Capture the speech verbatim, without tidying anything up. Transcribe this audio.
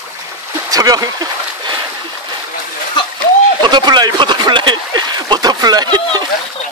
저병. Butterfly, butterfly, butterfly.